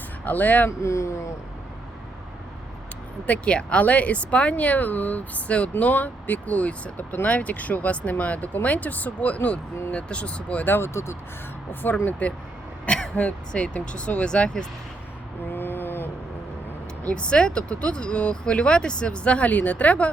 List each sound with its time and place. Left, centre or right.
0.3 s speech: left
0.8 s speech: left
3.2 s speech: left
10.8 s speech: left
11.7 s speech: left; by 14.7 s centre
15.5 s a sound: left
17.0 s speech: centre